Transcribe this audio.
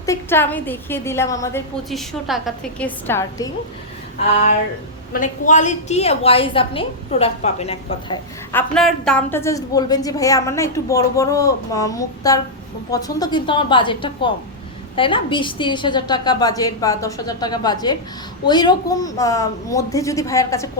প্রত্যেকটা আমি দেখিয়ে দিলাম, আমাদের 2500 টাকা থেকে স্টার্টিং। আর মানে কোয়ালিটি ওয়াইজ আপনি প্রোডাক্ট পাবেন এক কথায়। আপনার দামটা জাস্ট বলবেন যে ভাইয়া আমার না একটু বড় বড় মুক্তার পছন্দ, কিন্তু আমার বাজেটটা কম, তাই না? 20-30 হাজার টাকা বাজেট বা 10,000 টাকা বাজেট, ওই রকম মধ্যে যদি ভাইয়ার কাছে।